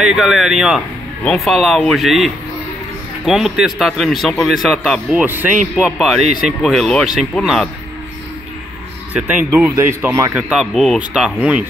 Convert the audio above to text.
Aí, galerinha, ó, vamos falar hoje aí como testar a transmissão para ver se ela tá boa, sem pôr aparelho, sem pôr relógio, sem pôr nada. Você tem dúvida aí se tua máquina tá boa, se tá ruim,